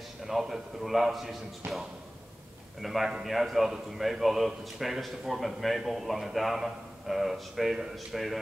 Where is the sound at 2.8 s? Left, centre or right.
Centre.